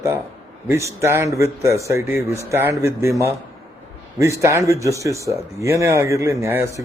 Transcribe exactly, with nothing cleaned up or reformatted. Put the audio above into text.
We stand with S I T, we stand with Bhima, we stand with justice. ಅದು ಏನೇ ಆಗಿರಲಿ, ನ್ಯಾಯ ಸಿಗ.